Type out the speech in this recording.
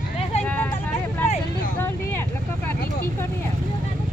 ปลาสลิดก็เรียก แล้วก็ปลาดีกี้ก็เรียก